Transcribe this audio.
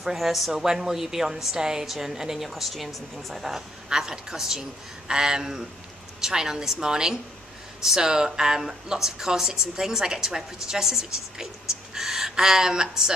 Rehearsal, when will you be on the stage and in your costumes and things like that? I've had a costume trying on this morning, so lots of corsets and things. I get to wear pretty dresses, which is great. So.